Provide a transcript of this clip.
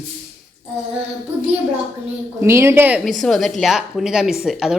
പുതിയ ബ്ലോക്കിന്. മീനുവിന്റെ മിസ്സ് വന്നിട്ടില്ല, പുനിത മിസ്സ്. അതുകൊണ്ട്.